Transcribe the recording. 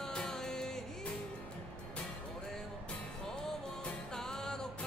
前に俺もそう思ったのか。